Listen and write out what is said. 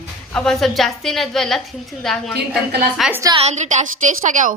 ಅವ ಒಂದ್ ಸ್ವಲ್ಪ ಜಾಸ್ತಿನೇ ಅದ್ವ, ಎಲ್ಲ ತಿಂದ್ ತಿಂದ್ ಆಗ. ಅಷ್ಟ ಅಂದ್ರೆ ಅಷ್ಟ್ ಟೇಸ್ಟ್ ಆಗ್ಯಾವ.